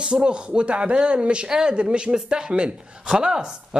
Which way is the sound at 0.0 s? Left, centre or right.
Right.